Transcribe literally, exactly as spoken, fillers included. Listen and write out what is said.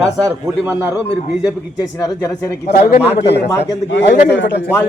Sir కూటమి అన్నారు, మీరు బీజేపీకి ఇచ్చేసినారు, జనసేనకి మరి అవి ఇచ్చేసినారు. మాకే- మాకెందుకు? అవి నిలబెట్టాలి. వాళ్ళు.